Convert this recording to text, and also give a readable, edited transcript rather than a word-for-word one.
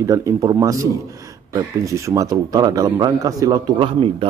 Dan Informasi Provinsi Sumatera Utara dalam rangka silaturahmi.